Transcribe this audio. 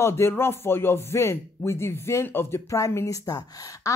Dey run for your vein with the vein of the prime minister.